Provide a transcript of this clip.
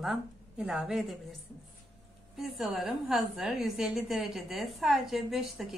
İlave edebilirsiniz. Pizzalarım hazır. 150 derecede sadece 5 dakika.